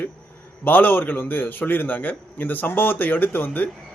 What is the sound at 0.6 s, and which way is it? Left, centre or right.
A man's voice, left.